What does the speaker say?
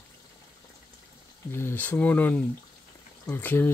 이제 수문은 그 개미.